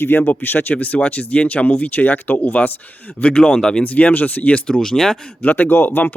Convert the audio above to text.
Wiem, bo piszecie, wysyłacie zdjęcia, mówicie, jak to u Was wygląda, więc wiem, że jest różnie, dlatego Wam